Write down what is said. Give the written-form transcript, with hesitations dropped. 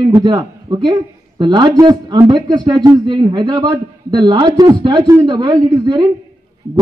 In Gujarat. Okay? The largest Ambedkar statue is there in Hyderabad. The largest statue in the world, it is there in